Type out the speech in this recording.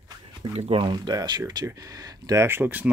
We're going on the dash here too. Dash looks